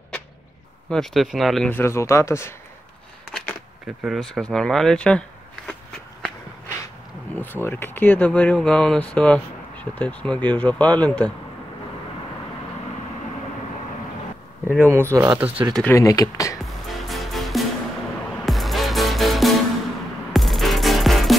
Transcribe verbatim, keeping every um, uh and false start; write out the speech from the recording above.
Na ir štai finalinis rezultatas. Kaip ir viskas normaliai čia. Mūsų varkikė dabar jau gaunasi va, šitaip smagiai užapalinta. Ir jau mūsų ratas turi tikrai nekipt.